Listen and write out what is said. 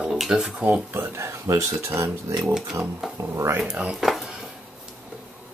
A little difficult, but most of the times they will come right out.